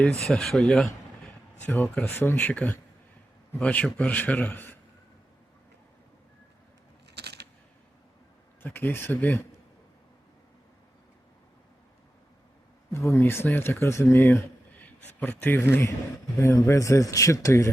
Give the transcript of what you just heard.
Здається, що я цього красунчика бачу перший раз. Такий собі двомісний, я так розумію, спортивний BMW Z4.